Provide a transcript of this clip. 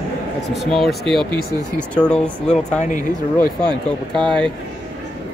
Got some smaller scale pieces. These turtles, little tiny. These are really fun. Cobra Kai.